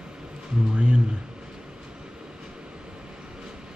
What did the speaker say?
Lumayan lah.